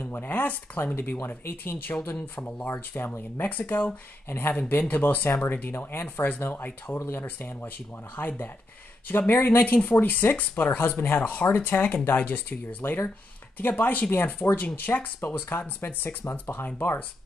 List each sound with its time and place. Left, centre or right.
0.0 s speech: left
2.0 s speech: left
12.8 s speech: left